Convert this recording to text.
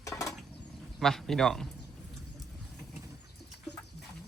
มาพี่น้อง